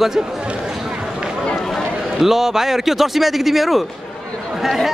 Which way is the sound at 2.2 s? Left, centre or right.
Centre.